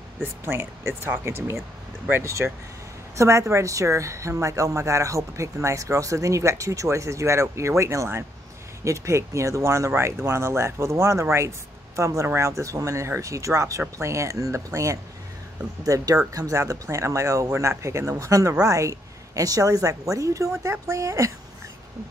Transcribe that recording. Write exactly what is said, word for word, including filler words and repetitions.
This plant, it's talking to me at the register. So I'm at the register, and I'm like, oh my God, I hope I picked the nice girl. So then you've got two choices. You gotta, you're waiting in line. You have to pick, you know, the one on the right, the one on the left. Well, the one on the right's fumbling around with this woman, and her, she drops her plant, and the plant, the dirt comes out of the plant. I'm like, oh, we're not picking the one on the right. And Shelly's like, what are you doing with that plant?